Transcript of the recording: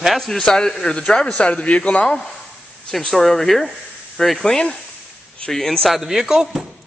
Passenger side, or the driver's side of the vehicle now. Same story over here. Very clean. Show you inside the vehicle.